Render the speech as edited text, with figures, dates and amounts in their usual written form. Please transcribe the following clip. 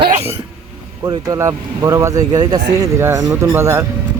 কড়ইতলা বড় বাজারে গিয়ে যাইতাছি, যেটা নতুন বাজার।